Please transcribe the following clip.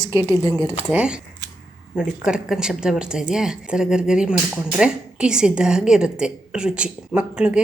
Biscuit ಇದ್ದಂಗೆ ಇರುತ್ತೆ ನೋಡಿ. ಕರ್ಕನ್ ಶಬ್ದ ಬರ್ತಾ ಇದೆಯಾ? ಈ ಥರ ಗರ್ಗರಿ ಮಾಡಿಕೊಂಡ್ರೆ ಕೀಸಿದ್ದ ಹಾಗೆ ಇರುತ್ತೆ ರುಚಿ ಮಕ್ಕಳಿಗೆ.